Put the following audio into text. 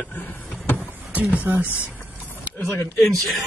Jesus. There's like an inch.